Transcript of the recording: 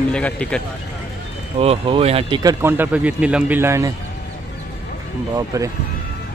मिलेगा टिकट। ओहो, यहाँ टिकट काउंटर पर भी इतनी लंबी लाइन है, बाप रे।